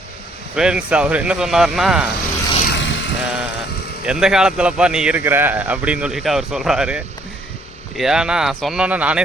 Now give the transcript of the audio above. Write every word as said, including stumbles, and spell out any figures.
Friends, அவர் என்ன சொன்னார்னா, எந்த காலத்துலப்பா நீ இருக்கிற அப்படின்னு சொல்லிட்டு அவர் சொல்கிறாரு. ஏன்னா சொன்னோன்னே நானே.